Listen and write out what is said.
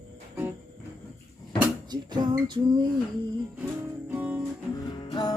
You come to me.